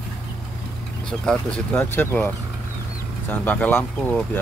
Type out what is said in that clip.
Suka di situ aja, Bos. Jangan pakai lampu biar.